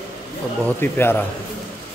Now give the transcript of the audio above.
और बहुत ही प्यारा।